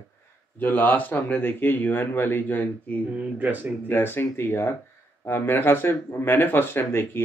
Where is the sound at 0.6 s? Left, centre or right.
Left.